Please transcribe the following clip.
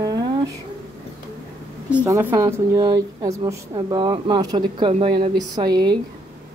Aztán a fene tudja, hogy ez most ebbe a második körben jön vissza jég.